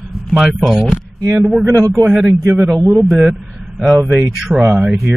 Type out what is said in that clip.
my phone, and we're going to go ahead and give it a little bit of a try here.